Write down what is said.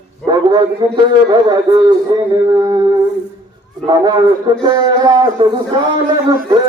भगवद्गीते भवदेशिनी नमोस्तुते व्यास विशाल.